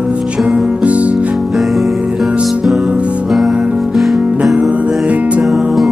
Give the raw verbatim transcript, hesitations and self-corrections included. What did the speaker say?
Jokes made us both laugh. Now they don't.